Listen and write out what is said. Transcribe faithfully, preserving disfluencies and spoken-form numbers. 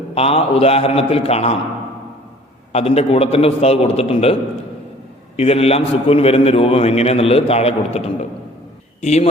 ആ ഉദാഹരണത്തിൽ കാണാം. അതിന്റെ കൂടെ തന്നെ ഉസ്താദ് കൊടുത്തിട്ടുണ്ട്, ഇതിലെല്ലാം സുക്കൂൻ വരുന്ന രൂപം എങ്ങനെയെന്നുള്ളത് താഴെ കൊടുത്തിട്ടുണ്ട്. ഈ.